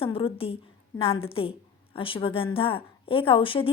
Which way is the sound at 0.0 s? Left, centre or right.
Left.